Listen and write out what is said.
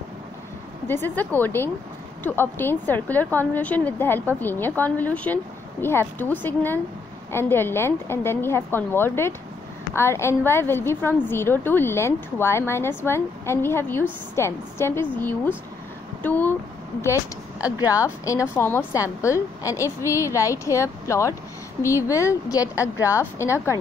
This is the coding to obtain circular convolution with the help of linear convolution. We have two signals and their length, and then we have convolved it. Our ny will be from 0 to length y minus 1, and we have used stem. Stem is used to get a graph in a form of sample, and if we write here plot, we will get a graph in a